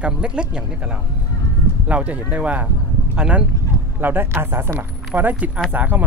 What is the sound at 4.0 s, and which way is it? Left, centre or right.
Speech, right.